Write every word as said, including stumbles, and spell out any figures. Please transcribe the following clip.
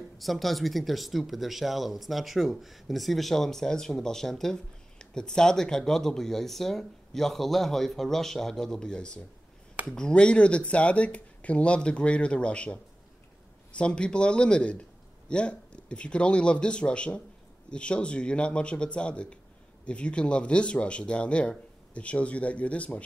Sometimes we think they're stupid, they're shallow. It's not true. The Nesivos Shalom says from the Baal Shem Tov that Tzaddik hagadol b'yoser yachol lehoiv harasha hagadol b'yoser. The greater the tzaddik can love the greater the rasha. Some people are limited. Yeah, if you could only love this rasha, it shows you you're not much of a tzaddik. If you can love this rasha down there, it shows you that you're this much.